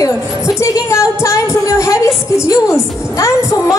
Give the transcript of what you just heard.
For taking out time from your heavy schedules and for